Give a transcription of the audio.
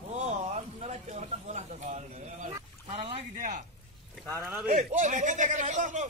তারা লাগি দেয়া। তারা না বে।